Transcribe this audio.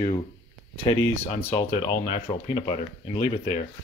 Teddy's Unsalted All Natural Peanut Butter and leave it there.